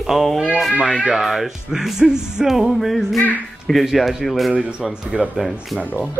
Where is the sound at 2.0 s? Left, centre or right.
Centre.